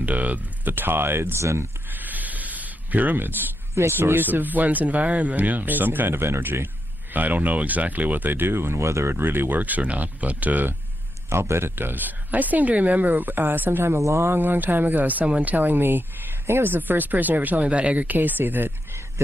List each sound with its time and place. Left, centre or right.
0.0 s speech: right
1.9 s a sound: right
3.9 s speech: right
8.8 s speech: right
9.1 s speech: right
11.2 s a man's voice: right
11.7 s speech: right
13.9 s speech: right
14.3 s speech: right
15.5 s speech: right